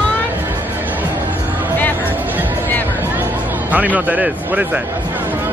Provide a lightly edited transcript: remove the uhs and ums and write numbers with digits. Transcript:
Never, never. I don't even know what that is. What is that?